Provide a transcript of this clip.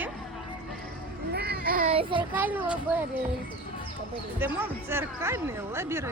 Зеркальний лабіринт. Йдемо в дзеркальний лабіринт.